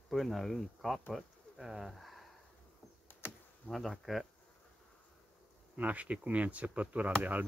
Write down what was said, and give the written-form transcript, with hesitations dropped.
Până în capăt. Mă, dacă n-aș ști cum e înțepătura de albină.